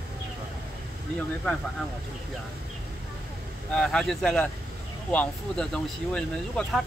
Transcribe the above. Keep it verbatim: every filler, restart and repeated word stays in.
你有没有办法按我出去啊？啊，他就在那往复的东西。为什么？如果他。